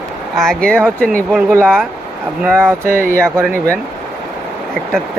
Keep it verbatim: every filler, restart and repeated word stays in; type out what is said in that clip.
আগে হচ্ছে নিপলগুলা আপনারা হচ্ছে ইয়া করে নেবেন, একটা।